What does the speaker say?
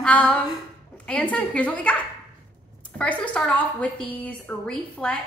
And so here's what we got. First, I'm gonna start off with these Reflex.